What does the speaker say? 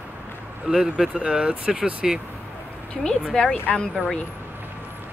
A little bit citrusy. To me, it's very ambery.